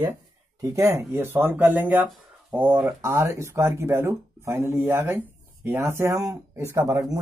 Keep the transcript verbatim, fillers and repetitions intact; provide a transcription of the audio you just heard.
है, ठीक है। ये सॉल्व कर लेंगे आप और आर स्क्वायर की वैल्यू फाइनली ये आ गई। यहाँ से हम इसका वर्गमूल।